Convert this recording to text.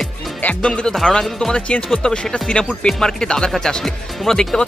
একদম কিন্তু ধারণা কিন্তু তোমাদের চেঞ্জ করতে হবে, সেটা শ্রীরামপুর পেট মার্কেটে দাদার কাছে আসলে তোমরা দেখতে পাচ্ছ।